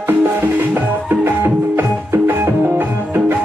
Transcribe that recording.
(no speech)